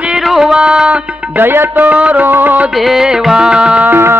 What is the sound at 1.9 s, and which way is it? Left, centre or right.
Music, right.